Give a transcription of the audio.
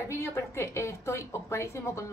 El vídeo, pero es que estoy ocupadísimo con